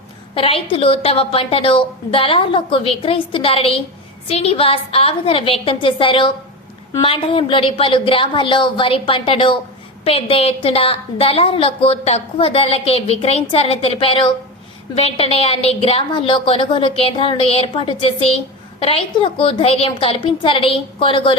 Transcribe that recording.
రైతులు తమ పంటను దళారులకు విక్రయిస్తున్నారని శ్రీనివాస్ ఆవేదన వ్యక్తం చేశారు. మండలంలోని పలు గ్రామాల్లో వరి పంటను పెద్ద ఎత్తున దళారులకు తక్కువ ధరలకే విక్రయించారని తెలిపారు. వెంటనే అన్ని గ్రామాల్లో కొనుగోలు కేంద్రాలను ఏర్పాటు చేసి రైతులకు ధైర్యం కల్పించాలని కొనుగోలు.